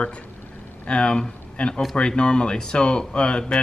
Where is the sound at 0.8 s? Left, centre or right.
Centre.